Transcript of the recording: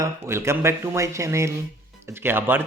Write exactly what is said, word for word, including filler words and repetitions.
Welcome back to my channel. আজকে আবার।